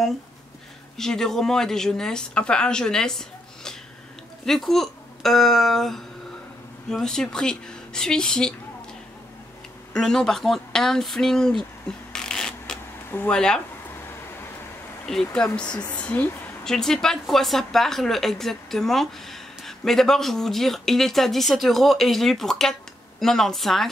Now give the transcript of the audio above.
J'ai des romans et des jeunesses. Enfin, un jeunesse. Du coup, je me suis pris celui-ci. Le nom par contre, Anfling. Voilà. Il est comme ceci. Je ne sais pas de quoi ça parle exactement. Mais d'abord, je vais vous dire, il est à 17 € et je l'ai eu pour 4,95.